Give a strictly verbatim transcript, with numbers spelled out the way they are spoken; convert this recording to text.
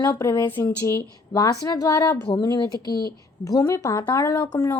ప్రవేశించి వాసన ద్వారా భూమిని వెతికి భూమి పాతాళలోకంలో.